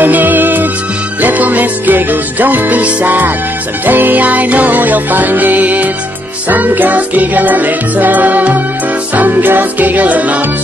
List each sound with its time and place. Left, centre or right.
0.0 s music: right